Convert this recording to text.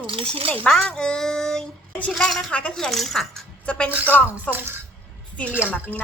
มีชิ้นไหนบ้างเอ่ยชิ้นแรกนะคะก็คืออันนี้ค่ะ จะเป็นกล่องทรง สี่เหลี่ยมแบบนี้นะ